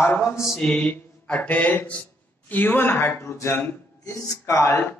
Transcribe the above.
Carbon से attach even hydrogen is called.